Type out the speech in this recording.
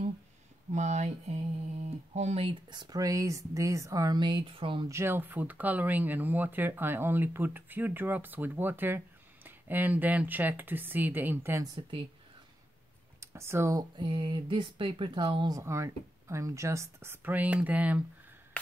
My homemade sprays. These are made from gel, food coloring and water. I only put few drops with water and then check to see the intensity. So these paper towels are, I'm just spraying them.